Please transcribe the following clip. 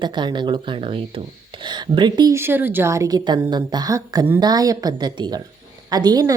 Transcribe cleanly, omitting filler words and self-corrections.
ಕಾರಣಗಳು ಕಾರಣವಾಯಿತು. ಬ್ರಿಟಿಷರು ಜಾರಿಗೆ ತಂದಂತಹ ಕಂದಾಯ ಪದ್ಧತಿಗಳು. ಅದೇನ.